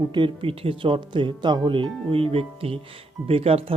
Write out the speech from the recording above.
উটের পিঠে চড়তে, তাহলে ওই ব্যক্তি বেকার।